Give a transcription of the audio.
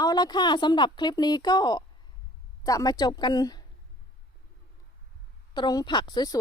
เอาละค่ะสำหรับคลิปนี้ก็ จะมาจบกัน ตรงผักสวยๆ